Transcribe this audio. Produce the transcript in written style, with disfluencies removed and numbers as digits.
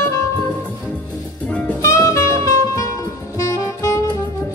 (no speech)